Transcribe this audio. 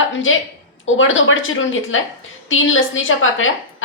म्हणजे ओबडधोबड चिरून घेतलाय. 3 लसणीच्या पाकळ्या.